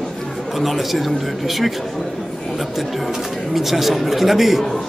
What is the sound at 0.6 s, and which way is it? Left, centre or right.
Speech, centre.